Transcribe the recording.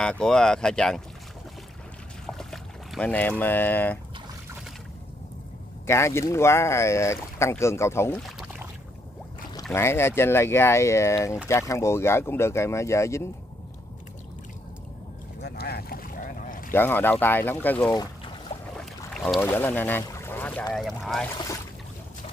Của Khai Trần. Mấy anh em cá dính quá, tăng cường cầu thủ. Nãy trên lai gai cha Khang Bùi gỡ cũng được rồi mà giờ dính. Gỡ hồi đau tay lắm cá gô. Rồi dở lên anh. Trời dòng hỏi.